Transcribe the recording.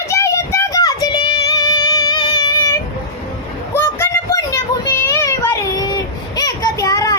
इथं गाजले. कोकण पुण्यभूमीवर एक ध्यारा.